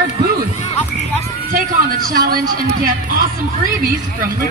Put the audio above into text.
Booth. Take on the challenge and get awesome freebies from